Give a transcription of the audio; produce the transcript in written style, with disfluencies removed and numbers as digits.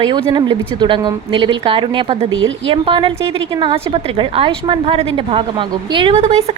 പ്രയോജനം ലഭിച്ചു തുടങ്ങും. നിലവിൽ കാരുണ്യ പദ്ധതിയിൽ എംപാനൽ ചെയ്തിരിക്കുന്ന ആശുപത്രികൾ ആയുഷ്മാൻ ഭാരതിന്റെ ഭാഗമാകും. 70 വയസ്സ്.